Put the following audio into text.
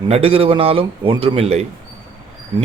நடுகிறவனாலும் ஒன்றுமில்லை.